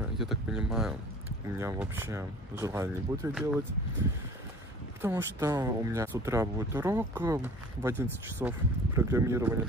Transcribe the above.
Я так понимаю, у меня вообще желания не будет ее делать, потому что у меня с утра будет урок в 11 часов программирования.